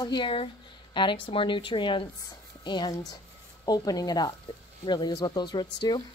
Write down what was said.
Here, adding some more nutrients and opening it up really is what those roots do.